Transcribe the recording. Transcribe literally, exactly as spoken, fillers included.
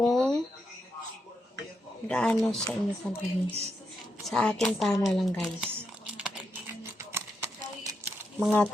Kung gaano sa inyo katamis. Sa akin, tama lang, guys. Mga